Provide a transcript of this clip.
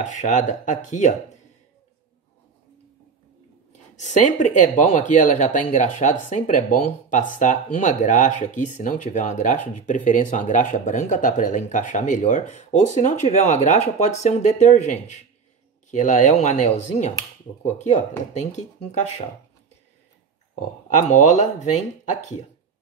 Engraxada aqui, ó. Sempre é bom, aqui ela já tá engraxada, sempre é bom passar uma graxa aqui, se não tiver uma graxa, de preferência uma graxa branca, tá? Para ela encaixar melhor. Ou se não tiver uma graxa, pode ser um detergente, que ela é um anelzinho, ó, colocou aqui, ó, ela tem que encaixar. Ó, a mola vem aqui, ó.